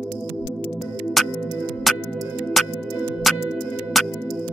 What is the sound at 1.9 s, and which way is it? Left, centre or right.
Music, centre.